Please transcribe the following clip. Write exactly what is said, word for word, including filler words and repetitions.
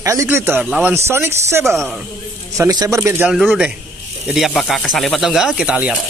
Eli Glitter lawan Sonic Saber. Sonic Saber biar jalan dulu deh. Jadi apakah kesalip atau enggak, kita lihat.